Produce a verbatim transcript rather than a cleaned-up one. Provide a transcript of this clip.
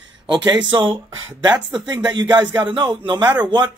Okay, so that's the thing that you guys gotta know. No matter what.